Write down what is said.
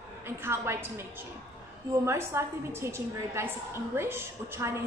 And can't wait to meet you. You will most likely be teaching very basic English or Chinese.